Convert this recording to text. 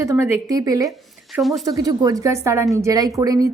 তোমরা দেখতেই পেলে সমস্ত কিছু গোছগাছ তারা নিজেরাই করে নিচ্ছে।